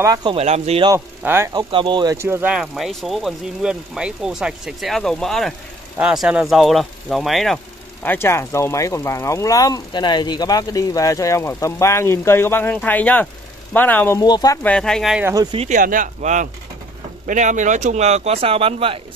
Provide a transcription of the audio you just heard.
Bác không phải làm gì đâu. Đấy, ốc cabo chưa ra, máy số còn zin nguyên, máy khô sạch, sạch sẽ, dầu mỡ này. À, xem là dầu nào, dầu máy nào. Ai chà, dầu máy còn vàng óng lắm. Cái này thì các bác cứ đi về cho em khoảng tầm 3.000 cây các bác hăng thay nhá. Bác nào mà mua phát về thay ngay là hơi phí tiền đấy ạ. Vâng. Bên em thì nói chung là có sao bán vậy.